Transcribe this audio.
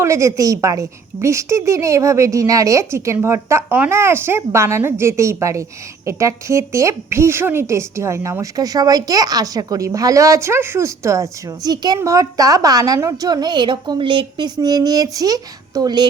চলে যেতেই পারে। বৃষ্টির দিনে এভাবে ডিনারে চিকেন ভর্তা অনায়াসে বানানো যেতেই পারে। এটা খেতে ভীষণই টেস্টি হয়। নমস্কার সবাইকে, আশা করি ভালো আছো, সুস্থ আছো। চিকেন ভর্তা বানানোর জন্য এরকম লেগ পিস নিয়ে নিয়েছি। তো লেগ